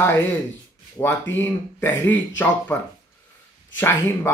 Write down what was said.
ख़वातीन तहरीर चौक पर शाहीन।